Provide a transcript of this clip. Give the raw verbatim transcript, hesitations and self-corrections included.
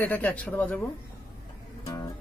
এটাকে একসাথে বাজাবো।